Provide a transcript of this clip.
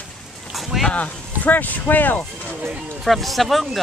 Fresh whale from Savoonga.